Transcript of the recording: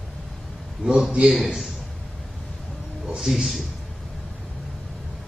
No tienes oficio.